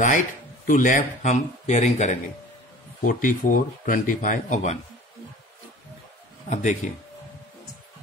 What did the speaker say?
Right to left हम pairing करेंगे 44, 25 और 1। अब देखिए।